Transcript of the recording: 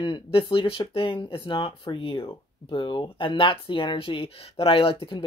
And this leadership thing is not for you, boo. And that's the energy that I like to convey.